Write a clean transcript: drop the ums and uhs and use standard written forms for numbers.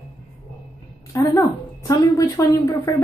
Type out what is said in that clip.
I don't know. Tell me which one you prefer.